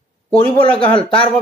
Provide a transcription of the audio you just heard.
কৰিব লগা হ'ল, তাৰ বাবে।